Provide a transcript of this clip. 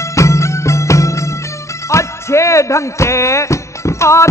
अच्छे ढंग से।